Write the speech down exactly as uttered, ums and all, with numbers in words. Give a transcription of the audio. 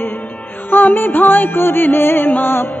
আমি ভয় করি নে মাপ।